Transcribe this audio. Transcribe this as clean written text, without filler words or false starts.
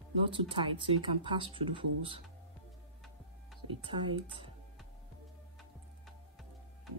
Not too tight, so you can pass through the holes. So you tie it.